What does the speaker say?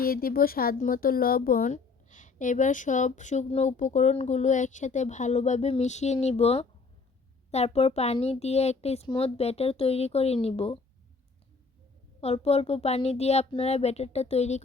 দিয়ে দিব স্বাদ মতো লবণ। এবার সব শুকনো উপকরণগুলো একসাথে ভালোভাবে মিশিয়ে নিব। তারপর পানি দিয়ে একটা স্মুথ ব্যাটার তৈরি করে নিব। অল্প অল্প পানি দিয়ে আপনারা ব্যাটারটা তৈরি।